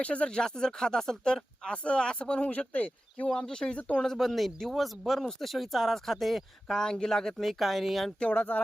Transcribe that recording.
पेक्षा जर जास्त जर खात असेल तर असं असं पण होऊ शकते की हो, आमच्या शेळीचं तोंडच बंद नाही, दिवसभर नुसतं शेळी चाराच खाते, काय अंगी लागत नाही, काय नाही, आणि तेवढा चारा.